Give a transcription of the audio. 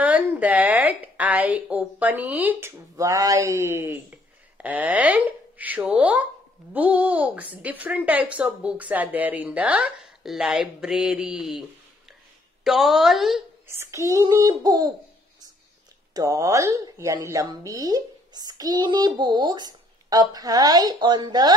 That I open it wide and show books. Different types of books are there in the library. Tall, skinny books. Tall यानी लंबी, skinny books up high on the